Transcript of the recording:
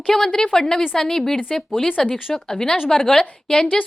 मुख्यमंत्री फडणवीसांनी बीडचे पोलीस अधीक्षक अविनाश बारगळ यांची